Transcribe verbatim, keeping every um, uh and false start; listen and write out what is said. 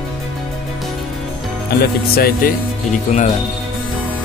നല്ല ഫിക്സായിട്ട് ഇരിക്കുന്നതാണ്.